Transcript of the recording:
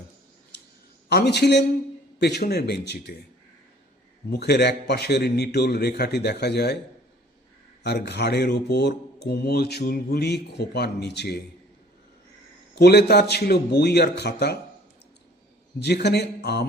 আমি ছিলাম পেছনের বেঞ্চিতে। মুখের এক পাশের নিটোল রেখাটি দেখা যায়, আর ঘাড়ের ওপর কোমল চুলগুলি খোপার নিচে। কোলে তার ছিল বই আর খাতা, যেখানে।